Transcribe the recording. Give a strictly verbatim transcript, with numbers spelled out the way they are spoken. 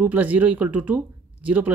Two plus zero equal to two, zero plus.